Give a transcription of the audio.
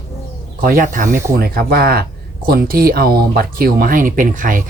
ขออนุญาตถามแม่ครูหน่อยครับว่าคนที่เอาบัตรคิวมาให้นี่เป็นใคร